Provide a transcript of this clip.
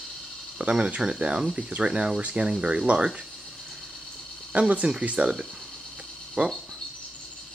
But I'm going to turn it down because right now we're scanning very large. And let's increase that a bit. Well,